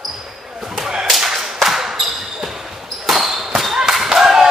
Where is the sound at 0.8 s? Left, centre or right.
Right.